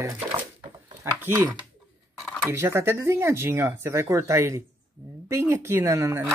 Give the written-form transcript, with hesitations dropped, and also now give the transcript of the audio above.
Aqui, ele já tá até desenhadinho, ó. Você vai cortar ele bem aqui